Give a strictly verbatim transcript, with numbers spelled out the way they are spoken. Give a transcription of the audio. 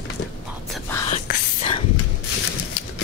Lots of box.